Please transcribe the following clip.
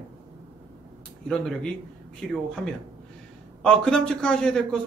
이런 노력이 필요합니다. 그 다음 체크하셔야 될 것은